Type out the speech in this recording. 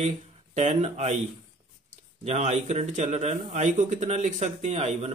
10I, जहां I current चल रहा है ना, आई को कितना लिख सकते हैं, I1।